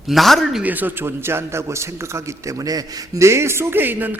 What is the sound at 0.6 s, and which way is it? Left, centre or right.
A man's voice, right.